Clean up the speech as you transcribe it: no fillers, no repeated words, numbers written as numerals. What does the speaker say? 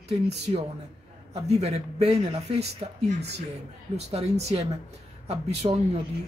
Attenzione a vivere bene la festa insieme. Lo stare insieme ha bisogno di